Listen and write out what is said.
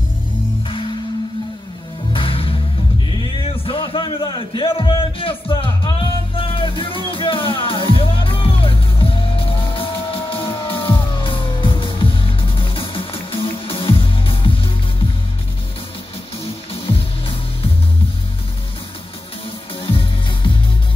И золотая медаль, первое место, Анна Деруга, Беларусь!